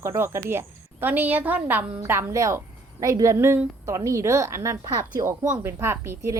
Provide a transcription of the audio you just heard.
กระดอกกระเดี้ย ตอนนี้ยายทอนดำแล้วได้เดือนหนึ่ง ตอนนี้เด้อ อันนั้นภาพที่ออกฮวงเป็นภาพปีที่